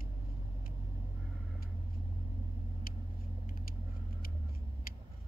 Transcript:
(no speech)